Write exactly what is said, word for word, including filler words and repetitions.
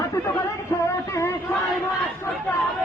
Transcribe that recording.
মাতৃত্বকালীন ছুটি।